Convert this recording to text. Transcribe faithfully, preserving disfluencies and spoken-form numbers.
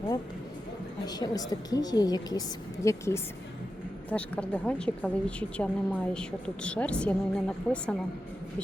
А ще ось такі є якісь, якісь. Теж кардиганчик, але відчуття немає, що тут шерсть, ну і не написано.